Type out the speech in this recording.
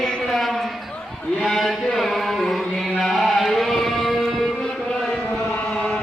यद्योगिना.